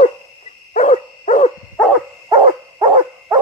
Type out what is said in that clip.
(no speech)